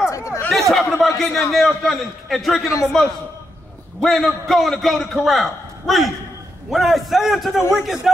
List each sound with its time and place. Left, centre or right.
0.1 s chatter: left
0.5 s a man's voice: centre